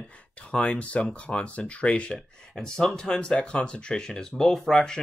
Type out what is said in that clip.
times some concentration. And sometimes that concentration is mole fraction.